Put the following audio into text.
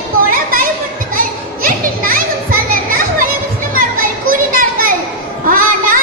போல பயமுறுத்துங்கள் என்று நாயகம் ஸல்லல்லாஹு அலைஹி வஸல்லம் அவர்கள் கூறினார்கள். ஆனால்